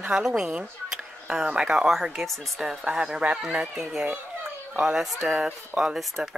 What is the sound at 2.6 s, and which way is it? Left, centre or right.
Speech, centre.